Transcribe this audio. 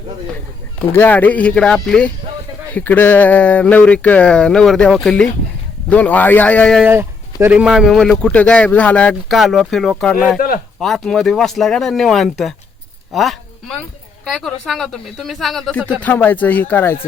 गाडी इकडं आपली, इकडं नवरी नवरदेवा कल्ली दोन. I I I I. तरी मामी म्हणलं कुठं गायब झाला, कालवा फिलवा का नाही, आतमध्ये बसला का नाही निवांत. आ. मग काय करू सांगा तुम्ही, तुम्ही सांगा तसं. तिथं थांबायचं, हे करायचं.